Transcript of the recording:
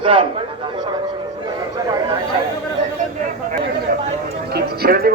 দেন। কি ছেড়ে দিব?